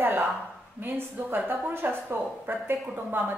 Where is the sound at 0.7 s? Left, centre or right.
Right.